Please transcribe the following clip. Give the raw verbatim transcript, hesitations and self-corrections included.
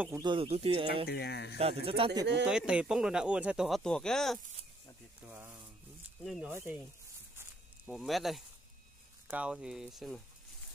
Cũng tôi tôi tôi ta từ chắc chắn thì cũng tôi tề bông rồi nè, uốn sẽ tổ tổ cái. Nhỏ thì một mét đây. Cao thì xem này.